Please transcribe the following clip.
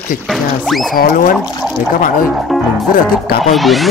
Chịch cha xịn sò luôn. Đấy các bạn ơi, mình rất là thích cá koi bướm.